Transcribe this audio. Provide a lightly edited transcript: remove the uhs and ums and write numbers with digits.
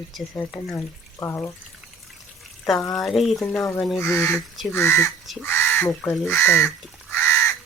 ഉച്ചസേട്ടനാണ് പാവം. താഴെ ഇരുന്ന അവനെ വിളിച്ച് വിളിച്ച് മുകളിൽ കയറ്റി.